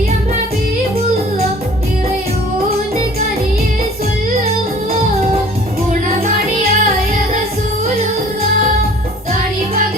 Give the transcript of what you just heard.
ഹബീബുള്ള, ഇറയോന്റെ കനിയേ സ്വല്ലല്ലാഹ്. ഗുണമണിയായ റസൂലുള്ള, തനി.